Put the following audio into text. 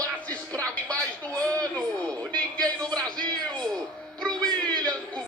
Passes para mais no ano, ninguém no Brasil, pro William.